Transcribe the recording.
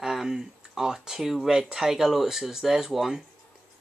are two red tiger lotuses. There's one.